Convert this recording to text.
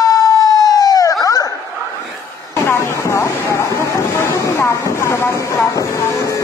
নানির ঘর, প্রতিটি নাগরিক তোমাদের কাছে।